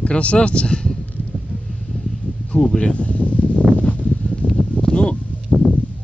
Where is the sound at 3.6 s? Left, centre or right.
Right.